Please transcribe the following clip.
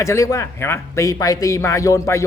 อาจจะเรียกว่าเห็นไหมตีไปตีมาโยนไปโย